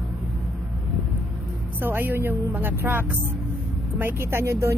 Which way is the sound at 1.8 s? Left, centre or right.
Right.